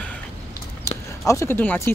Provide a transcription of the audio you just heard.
I wish I could do my teeth.